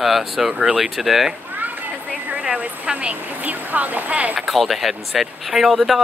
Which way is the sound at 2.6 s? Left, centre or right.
Right.